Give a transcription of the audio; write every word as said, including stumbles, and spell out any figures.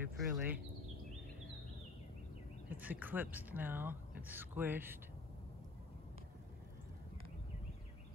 Really. It's eclipsed now. It's squished.